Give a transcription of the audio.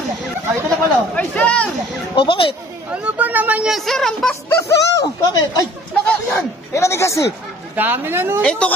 Ay, ito na pala. Ay, sir! Oh, bakit? Ano ba naman yan, sir? Ang bastos, oh! Bakit? Ay, naka yan! Eh, nanigas eh. Dami na nun. Ito.